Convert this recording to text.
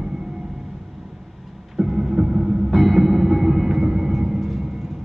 (no speech)